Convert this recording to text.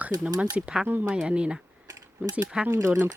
ขึ้นนะมันสิพังไหมอันนี้นะ มันสิพังโดนน้ำ